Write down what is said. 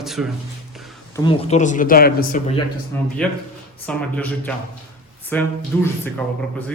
Працює. Тому, хто розглядає для себе якісний об'єкт саме для життя, це дуже цікава пропозиція.